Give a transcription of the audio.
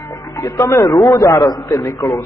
કે તમે રોજ આ રસ્તે નીકળો.